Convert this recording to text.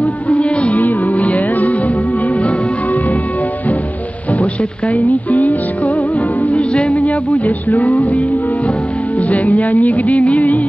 Milujem. Pošepkaj mi tížko, že mňa budeš ľúbiť, že mňa nikdy, milý.